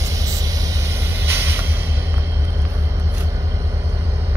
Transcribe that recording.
(no speech)